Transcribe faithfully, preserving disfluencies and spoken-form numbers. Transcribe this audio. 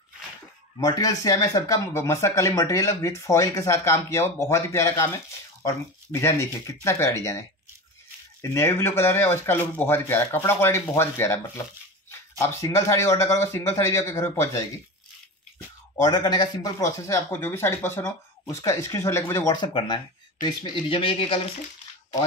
Material same है सबका, Masakkali material with foil के साथ काम किया हुआ, बहुत ही प्यारा काम है। और डिजाइन देखिए कितना प्यारा डिजाइन है, navy blue colour है और इसका लुक बहुत ही प्यारा है, कपड़ा क्वालिटी बहुत ही प्यारा है। मतलब आप सिंगल साड़ी ऑर्डर करोगे, सिंगल साड़ी भी आपके घर पे पहुंच जाएगी। ऑर्डर करने का सिंपल प्रोसेस है, आपको जो भी साड़ी पसंद हो उसका स्क्रीनशॉट लेकर मुझे व्हाट्सअप करना है। तो इसमें डिजाइन में एक ही कलर से। और।